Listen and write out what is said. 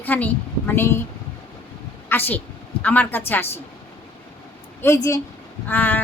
এখানে মানে আসে, আমার কাছে আসে। এই যে।